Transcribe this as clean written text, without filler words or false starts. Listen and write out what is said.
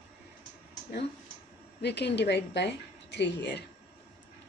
Now we can divide by 3 here.